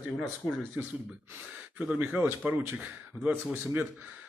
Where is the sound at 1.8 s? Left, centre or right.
Centre.